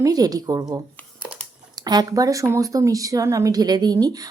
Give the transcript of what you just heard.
আমি রেডি করব। একবারে সমস্ত মিশ্রণ আমি ঢেলে দিইনি।